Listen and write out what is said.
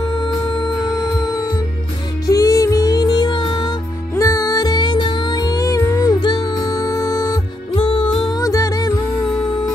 君にはなれないんだ。もう誰も。